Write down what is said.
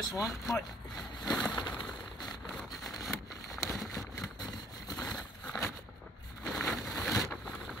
This one, but.